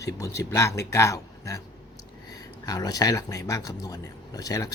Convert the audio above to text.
10 บน 10 ล่างเลข9นะ เราใช้หลักไหนบ้างคำนวณเนี่ยเราใช้หลัก